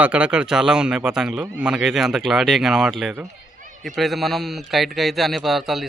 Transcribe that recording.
అక్కడక్కడ చాలా ఉన్నాయి పతంగులు, మనకైతే అంత క్లారిటీ ఏం కనబడట్లేదు. ఇప్పుడైతే మనం కైట్కి అయితే అన్ని పదార్థాలు.